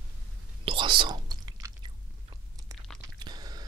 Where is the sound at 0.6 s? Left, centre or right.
Right.